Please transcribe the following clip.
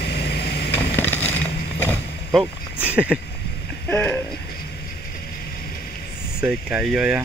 Oh. Se cayó ya.